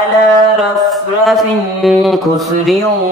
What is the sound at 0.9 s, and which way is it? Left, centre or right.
Mantra, centre.